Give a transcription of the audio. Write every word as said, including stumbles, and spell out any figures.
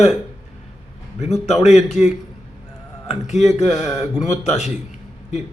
विनोद तावडे यांची एक आणखी एक गुणवत्ता अशी की.